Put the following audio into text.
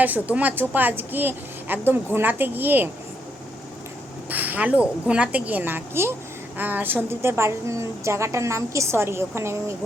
এসো। তোমার চোপা আজকে একদম ঘোনাতে গিয়ে ভালো, ঘোনাতে গিয়ে না কি সন্দীপদের বাড়ির জায়গাটার নাম কি, সরি ওখানে আমি।